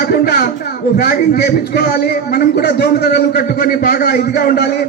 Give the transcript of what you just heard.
కాకుండా ఫ్యాగింగ్ చేయించుకోవాలి. మనం కూడా దోమతెరలు కట్టుకొని బాగా ఇదిగా ఉండాలి.